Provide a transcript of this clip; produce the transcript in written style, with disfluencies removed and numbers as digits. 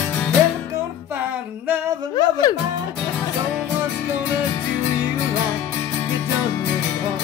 Never gonna find another love of mine. Someone's gonna do you like you done me, honey.